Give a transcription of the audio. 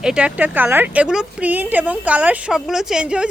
এটা একটা কালার। এগুলো প্রিন্ট এবং কালার সবগুলো চেঞ্জ হবে।